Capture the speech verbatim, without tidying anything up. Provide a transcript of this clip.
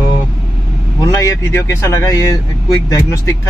तो बोलना ये वीडियो कैसा लगा, ये क्विक डायग्नोस्टिक था।